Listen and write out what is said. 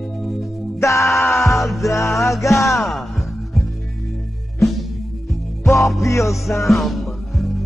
Da, draga, popio sam.